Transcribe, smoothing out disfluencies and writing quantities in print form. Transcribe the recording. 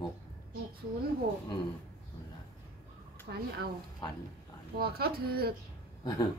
6 606 นั่นล่ะ ฝันเอา ฝัน บอกเขาถืก